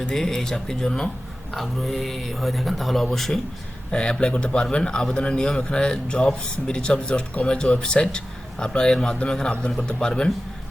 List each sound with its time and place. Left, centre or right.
0.1 s speech: centre
1.5 s speech: centre
3.9 s a man's voice: centre